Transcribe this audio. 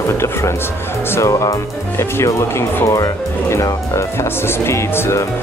A difference. So if you're looking for, you know, faster speeds,